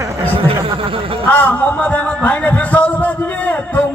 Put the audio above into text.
हाँ, मोहम्मद अहमद भाई ने फिर 100 रुपए दिए। तो।